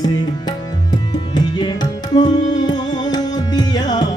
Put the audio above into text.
दिए को दिया।